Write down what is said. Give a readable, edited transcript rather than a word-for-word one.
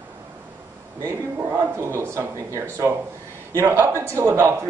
Maybe we're onto a little something here. So, you know, up until about 3